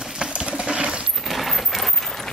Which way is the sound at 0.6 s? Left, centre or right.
Right.